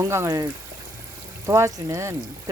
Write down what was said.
건강을 도와주는.